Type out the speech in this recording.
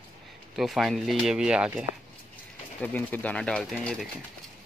तो फाइनली ये भी आ गया। तो अभी इनको दाना डालते हैं, ये देखें।